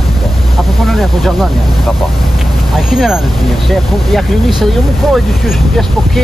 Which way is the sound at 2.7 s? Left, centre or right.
Centre.